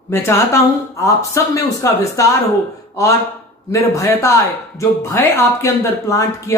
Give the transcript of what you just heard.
मैं चाहता हूं आप सब में उसका विस्तार हो और निर्भयता आए। जो भय आपके अंदर प्लांट किया।